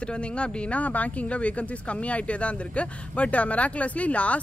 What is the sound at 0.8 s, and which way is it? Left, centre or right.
Speech, left.